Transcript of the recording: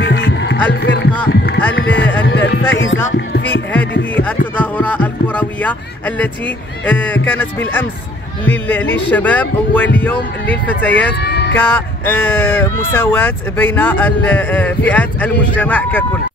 به الفرقة الفائزة في هذه التظاهرة الكروية التي كانت بالأمس للشباب واليوم للفتيات كمساواة بين فئات المجتمع ككل.